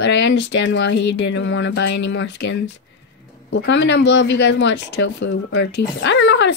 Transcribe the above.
But I understand why he didn't want to buy any more skins. Well, comment down below if you guys watch Tofu or Tfue. I don't know how to